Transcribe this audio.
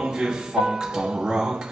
Vieux funk, ton rock.